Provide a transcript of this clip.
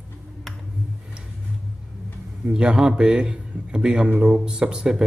यहाँ पे अभी हम लोग सबसे पहले।